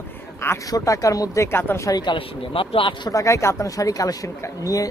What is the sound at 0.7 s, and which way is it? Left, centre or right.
Speech, left.